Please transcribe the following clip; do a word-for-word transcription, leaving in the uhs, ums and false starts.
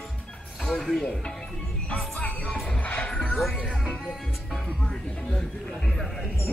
More beer.